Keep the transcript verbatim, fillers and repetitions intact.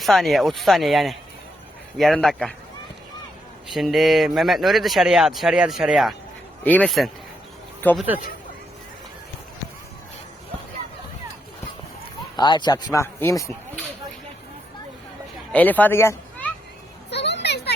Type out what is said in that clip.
Saniye, otuz saniye yani. Yarım dakika. Şimdi Mehmet Nuri dışarıya, dışarıya, dışarıya. İyi misin? Topu tut. Hayır çatışma. İyi misin? Elif hadi gel. Son on beş.